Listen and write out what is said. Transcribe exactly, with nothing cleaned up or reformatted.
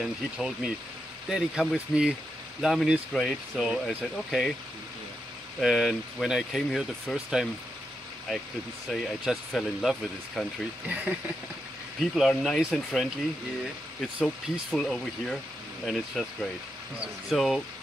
And he told me, Daddy, come with me. Lamin is great. So I said, okay. And when I came here the first time, I couldn't say I just fell in love with this country. People are nice and friendly. Yeah. It's so peaceful over here, and it's just great. So.